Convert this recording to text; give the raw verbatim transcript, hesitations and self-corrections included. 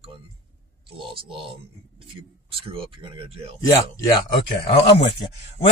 When the law's the law, and if you screw up, you're gonna go to jail. So. Yeah, yeah. Okay, I- I'm with you. Well.